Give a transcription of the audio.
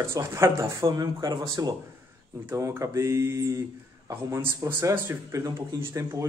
Só a parte da fan mesmo que o cara vacilou. Então eu acabei arrumando esse processo, tive que perder um pouquinho de tempo hoje.